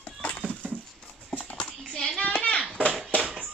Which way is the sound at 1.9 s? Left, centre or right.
Centre.